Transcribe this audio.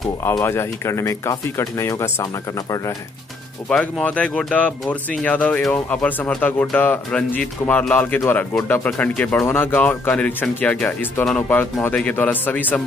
को आवाजाही करने में काफी कठिनाइयों का सामना करना पड़ रहा है। उपायुक्त महोदय गोड्डा भोर सिंह यादव एवं अपर समर्था गोड्डा रंजीत कुमार लाल के द्वारा गोड्डा प्रखंड के बढ़ोना गांव का निरीक्षण किया गया। इस दौरान उपायुक्त महोदय के द्वारा सभी